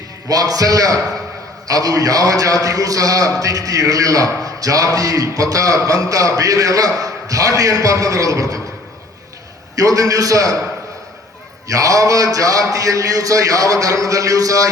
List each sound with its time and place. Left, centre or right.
0.3 s a man's voice: right
9.7 s a man's voice: right
11.7 s a man's voice: right